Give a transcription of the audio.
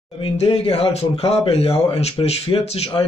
Vitamin D-Gehalt von Kabeljau entspricht 40